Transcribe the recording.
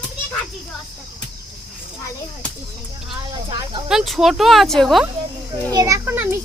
ছোট আছে গো। দেখো না।